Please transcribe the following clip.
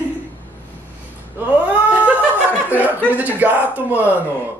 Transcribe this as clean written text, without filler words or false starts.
Ah, comida de gato, mano.